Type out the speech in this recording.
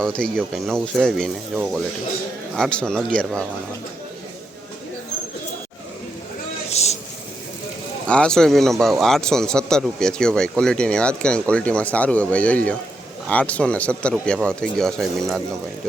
થઈ ગયો ભાઈ નવું સોયાબીન. જોવો ક્વોલિટી, 811 ભાવ આનો. આ સોયાબીનનો ભાવ 817 રૂપિયા થયો ભાઈ. ક્વોલિટીની વાત કરીએ, ક્વોલિટીમાં સારું હોય ભાઈ, જોઈ લો. 817 રૂપિયા ભાવ થઈ ગયો આ સોયાબીનનો આજનો ભાઈ.